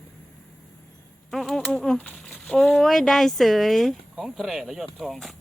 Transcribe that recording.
เอาเอาเอาเอาโอ้ยได้เสย ของแท้และยอดทอง